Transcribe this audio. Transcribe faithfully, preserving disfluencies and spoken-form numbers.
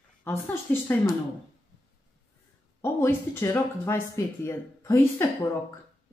Ali znaš ti šta ima novo? Ovo ističe rok dvadeset peti jedan. Pa isteko rok.